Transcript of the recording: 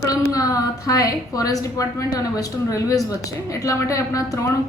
થાય forest department અને western railways વચ્ચે, એટલા માટે આપણા ત્રણ.